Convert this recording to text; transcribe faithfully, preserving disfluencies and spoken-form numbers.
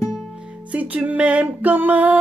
Si tu m'aimes comme